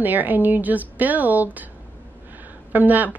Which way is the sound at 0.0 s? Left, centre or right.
Right.